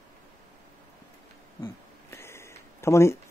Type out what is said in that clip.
うん。たまに。